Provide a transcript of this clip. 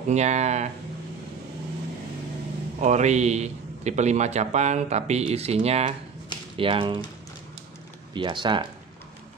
Nya ori tipe 5 Japan, tapi isinya yang biasa.